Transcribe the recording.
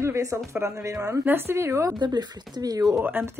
Tydeligvis alt for denne videoen. Neste video, det blir flyttevideo og empty.